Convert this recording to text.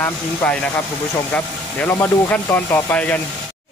ำทิ้งไปนะครับคุณผู้ชมครับ เดี๋ยวเรามาดูขั้นตอนต่อไปกัน